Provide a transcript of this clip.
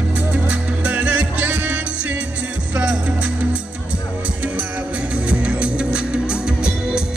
But I can't seem to find my way home.